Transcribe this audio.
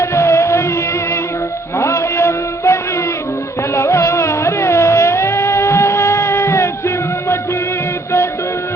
రేయి మాయంబై తెలవారే చిమ్మ చీకటు.